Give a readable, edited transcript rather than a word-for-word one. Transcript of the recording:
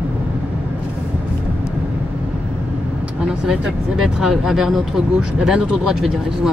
Ah non, ça va être vers notre gauche, vers notre droite, je veux dire, excuse-moi.